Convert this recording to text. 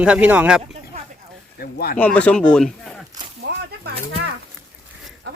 ครับพี่น้องครับ ง่วงผสมบูรณ์ หมอเอาจักบาทค่ะ